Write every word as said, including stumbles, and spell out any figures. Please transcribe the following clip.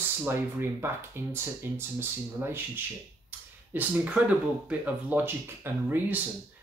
slavery and back into intimacy and relationship. It's an incredible bit of logic and reason.